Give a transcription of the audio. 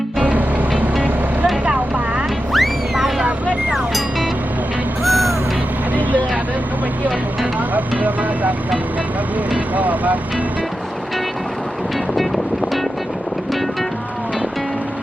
เพื่อนเก่าป๋า ป๋าเจอเพื่อนเก่า อันนี้เรือเดินเข้าไปเที่ยวถูกไหม ครับเรือมาจากจังหวัดครับพี่ก็ครับ